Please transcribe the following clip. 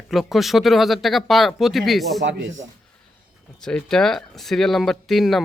1,17,000 টাকা প্রতি piece. Per piece. আচ্ছা, এটা সিরিয়াল নাম্বার 3।